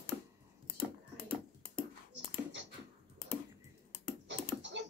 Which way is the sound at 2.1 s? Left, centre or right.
Right.